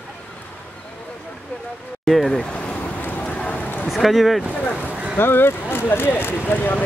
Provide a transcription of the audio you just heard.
ये देख इसका जी वेट।